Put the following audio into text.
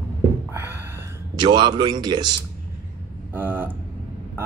Yo hablo inglés.